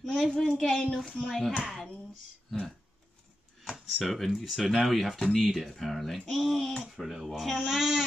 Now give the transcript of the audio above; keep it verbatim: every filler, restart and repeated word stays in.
Not even getting off my No. hands. Yeah. So and so now you have to knead it apparently Mm. for a little while. Come on.